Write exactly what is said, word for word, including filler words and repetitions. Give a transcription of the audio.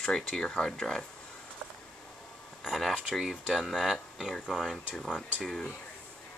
Straight to your hard drive. And after you've done that, you're going to want to